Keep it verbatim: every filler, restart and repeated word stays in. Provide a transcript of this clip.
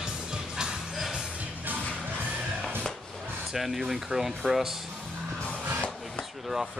ten kneeling curl and press, making sure they're off their